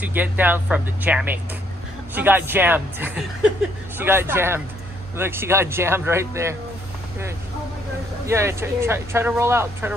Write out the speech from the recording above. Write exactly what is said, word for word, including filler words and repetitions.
To get down from the Jammick. She got jammed. She got jammed. Look, she got jammed right there. Oh my gosh. I'm so Yeah, try, try, try to roll out. Try to.